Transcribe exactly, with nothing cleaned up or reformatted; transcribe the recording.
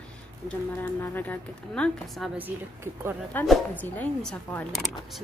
መጀመሪያ እናረጋግጥና ከዛ በዚህ ልክ ይቆረጣል። እዚህ ላይ እንሰፋዋለን ማለት ነው።